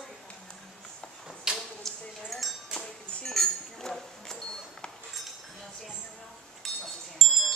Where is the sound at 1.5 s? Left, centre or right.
Right.